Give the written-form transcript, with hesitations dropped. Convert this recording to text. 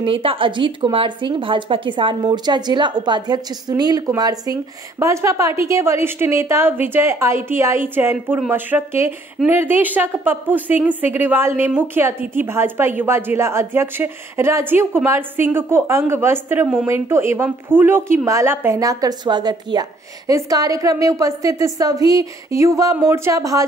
नेता अजीत कुमार सिंह, भाजपा किसान मोर्चा जिला उपाध्यक्ष सुनील कुमार सिंह, भाजपा पार्टी के वरिष्ठ नेता विजय ITI Chainpur Mashrak के निर्देशक पप्पू सिंह सिग्रीवाल ने मुख्य अतिथि भाजपा युवा जिला अध्यक्ष राजीव कुमार सिंह को अंग वस्त्र, मोमेंटो एवं फूलों की माला पहनाकर स्वागत किया। इस कार्यक्रम में उपस्थित सभी युवा मोर्चा।